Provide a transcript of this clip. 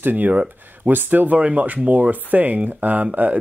Europe was still very much more a thing.